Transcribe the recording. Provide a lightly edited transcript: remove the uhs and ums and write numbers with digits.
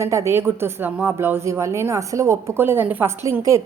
అంటే అదే గుర్తొస్తుంది, అమ్మో ఆ బ్లౌజ్ ఇవ్వాలి. నేను అసలు ఒప్పుకోలేదండి ఫస్ట్లో, ఇంకా.